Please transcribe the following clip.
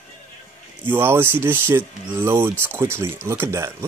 You always see this shit loads quickly. Look at that.